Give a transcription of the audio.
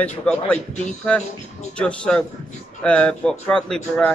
We've got to play deeper, just so. But Bradley Barrett.